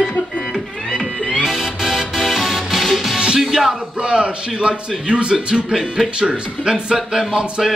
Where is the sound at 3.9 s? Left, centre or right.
Right.